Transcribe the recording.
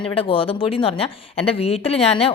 ഞാനിവിടെ ഗോതമ്പ് പൊടി എന്ന് പറഞ്ഞാൽ എന്റെ വീട്ടിൽ ഞാൻ